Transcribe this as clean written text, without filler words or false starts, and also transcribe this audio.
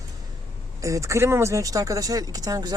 Evet, klimamız mevcut arkadaşlar. İki tane güzel.